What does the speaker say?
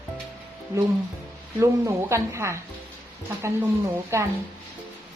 ลุมหนูกันค่ะ พากันลุมหนูกัน